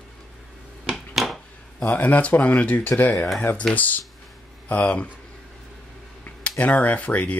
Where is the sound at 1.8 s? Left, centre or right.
Centre.